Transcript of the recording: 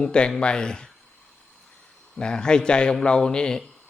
แต่งใหม่นะ ให้ใจของเรานี่